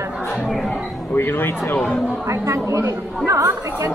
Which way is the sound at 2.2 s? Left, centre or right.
Right.